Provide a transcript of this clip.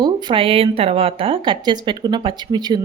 Fry అయిన తర్వాత cut చేసి పెట్టుకున్న పచ్చిమిర్చి.